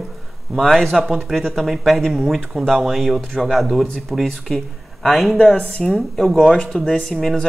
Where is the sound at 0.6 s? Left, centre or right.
Centre.